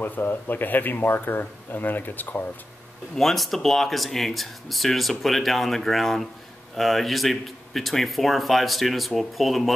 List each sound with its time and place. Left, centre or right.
0.0 s speech: left
3.2 s speech: centre